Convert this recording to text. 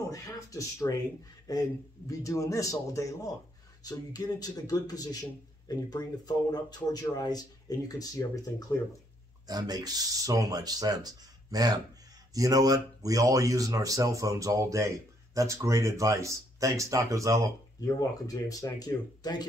Don't have to strain and be doing this all day long. So you get into the good position and you bring the phone up towards your eyes and you can see everything clearly. That makes so much sense. Man, you know what? We all using our cell phones all day. That's great advice. Thanks, Doc Ozello. You're welcome, James. Thank you. Thank you.